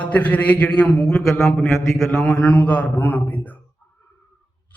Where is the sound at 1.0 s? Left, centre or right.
Centre.